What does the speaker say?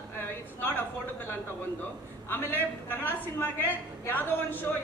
It's not affordable ಅಂತ ಒಂದು. ಆಮೇಲೆ ಕನ್ನಡ ಸಿನಿಮಾಗೆ ಯಾವುದೋ ಒಂದು ಶೋ.